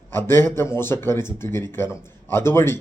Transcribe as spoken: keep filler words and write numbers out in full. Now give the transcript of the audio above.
അദ്ദേഹത്തെ മോശക്കാരെ ചിത്രീകരിക്കാനും അതുവഴി.